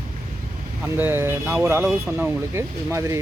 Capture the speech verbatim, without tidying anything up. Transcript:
அந்த நான் ஒரு அளவு சொன்னேன் உங்களுக்கு, இது மாதிரி.